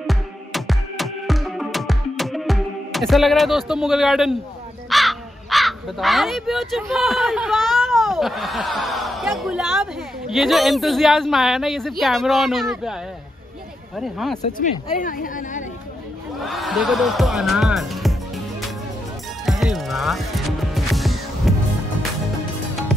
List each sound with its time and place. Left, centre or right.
0.0 s music: centre
4.8 s speech: centre
13.9 s speech: centre
14.4 s speech: left
16.4 s speech: centre
19.4 s music: centre